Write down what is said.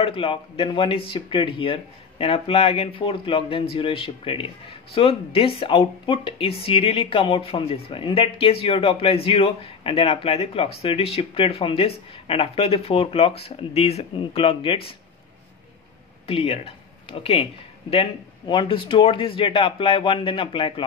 Clock, then 1 is shifted here, then apply again fourth clock, then 0 is shifted here. So this output is serially come out from this one. In that case you have to apply 0 and then apply the clock. So it is shifted from this, and after the 4 clocks this clock gets cleared. Okay, then want to store this data, apply 1, then apply clock.